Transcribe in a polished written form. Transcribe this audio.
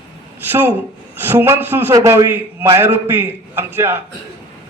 सुमन सुस्वभावी मायारूपी आमच्या.